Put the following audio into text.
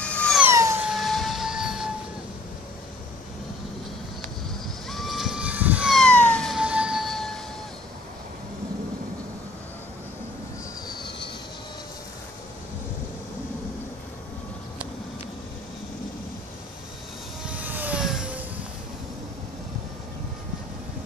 (no speech)